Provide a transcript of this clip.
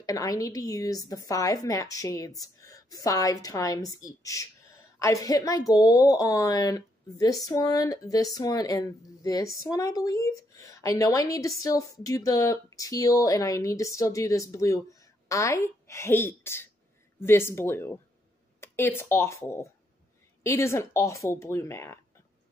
And I need to use the 5 matte shades 5 times each. I've hit my goal on this one, this one, and this one, I believe. I know I need to still do the teal and I need to still do this blue. I hate this blue. It's awful. It is an awful blue matte.